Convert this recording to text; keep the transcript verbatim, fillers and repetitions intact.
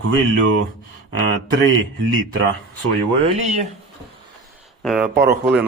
Виллю е, три літра соєвої олії. Е, Пару хвилин.